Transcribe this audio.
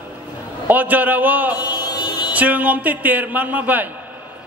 O jorao chwng omtwi ter manma bai.